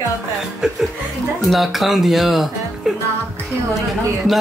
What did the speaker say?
नाखां होंदियां। नाखें होती है।